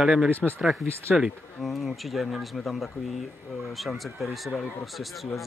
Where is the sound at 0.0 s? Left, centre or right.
Centre.